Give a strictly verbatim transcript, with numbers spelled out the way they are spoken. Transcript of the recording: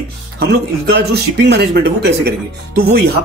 हम लोग इनका जो शिपिंग मैनेजमेंट है वो कैसे करेंगे, तो वो यहाँ।